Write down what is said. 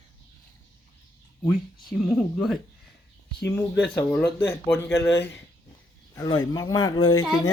อุ้ยขี้มูกด้วย ขี้มูกด้วยสับปะรดด้วยปนกันเลย อร่อยมากๆเลยทีเนี้ย